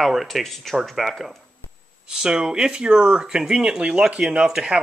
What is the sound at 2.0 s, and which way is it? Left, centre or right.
Speech, centre.